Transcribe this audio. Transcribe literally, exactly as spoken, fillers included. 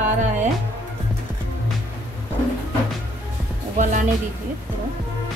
आ रहा है, उबाल आने दीजिए थोड़ा।